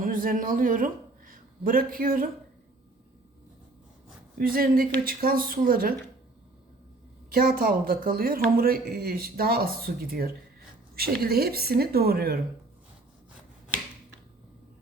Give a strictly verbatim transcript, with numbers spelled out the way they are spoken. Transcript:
Üzerine alıyorum. Bırakıyorum. Üzerindeki o çıkan suları kağıt havluda kalıyor. Hamura daha az su gidiyor. Bu şekilde hepsini doğruyorum.